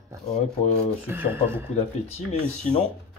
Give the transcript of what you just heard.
Ouais, pour ceux qui n'ont pas beaucoup d'appétit, mais sinon.